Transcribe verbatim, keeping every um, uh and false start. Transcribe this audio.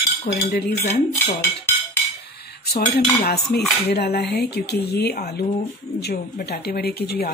Coriander leaves and salt. Salt हमने last में इसलिए डाला है क्योंकि ये आलू जो बटाटे वड़े के जो।